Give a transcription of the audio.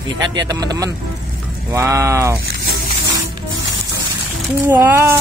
Lihat ya teman-teman. Wow. Wow.